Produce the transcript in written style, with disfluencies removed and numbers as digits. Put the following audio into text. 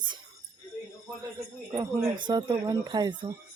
કહું તો બંધ થાય છે.